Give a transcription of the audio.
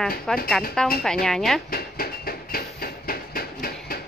Con cắn tông cả nhà nhé.